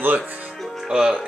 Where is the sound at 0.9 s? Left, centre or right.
Right.